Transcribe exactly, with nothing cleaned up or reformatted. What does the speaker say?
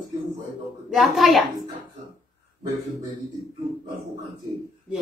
Que vous voyez donc They are tired. Quatre ans, Maître Meli et tout l'avocature.